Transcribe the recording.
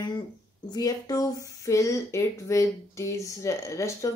And we have to fill it with these rest of